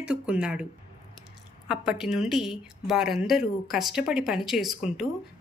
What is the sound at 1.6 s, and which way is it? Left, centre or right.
Speech, centre.